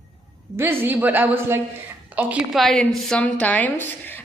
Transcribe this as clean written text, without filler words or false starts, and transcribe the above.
Busy, but I was like occupied in some times.